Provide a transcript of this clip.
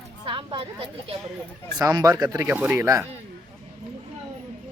சாம்பார், கத்திரிக்காய் பொரியல். சாம்பார், கத்திரிக்காய் பொரியலா?